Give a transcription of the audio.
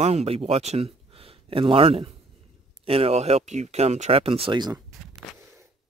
Be watching and learning, and it'll help you come trapping season.